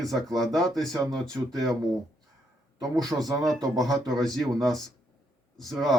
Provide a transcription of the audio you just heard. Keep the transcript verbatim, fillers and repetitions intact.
Закладатися на цю тему, тому що занадто багато разів нас зра.